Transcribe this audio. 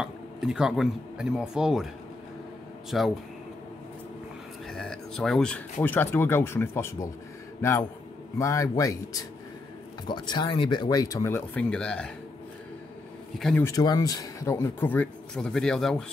And you can't go any more forward. So I always try to do a ghost run if possible. Now, my weight, I've got a tiny bit of weight on my little finger there. You can use two hands. I don't want to cover it for the video though.